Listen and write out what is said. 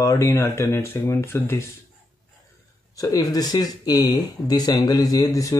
Chord in alternate segment. So if this is A, this angle is A, this